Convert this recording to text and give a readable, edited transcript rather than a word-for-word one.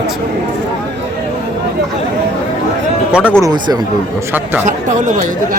কটা গরু হয়েছে এখন পর্যন্ত? 7টা। 7টা হলো ভাই, এদিকে।